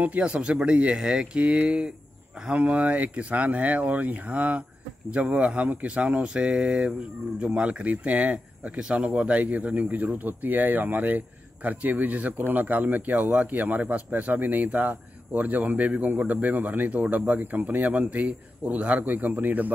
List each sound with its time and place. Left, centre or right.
0.0 s speech: right